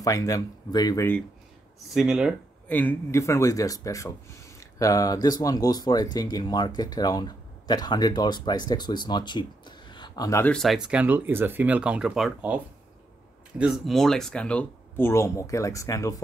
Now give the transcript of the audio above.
Find them very, very similar. In different ways, they're special. This one goes for, I think, in market around that $100 price tag, so it's not cheap. On the other side, Scandal is a female counterpart of, this is more like Scandal Pour Homme, okay, like Scandal.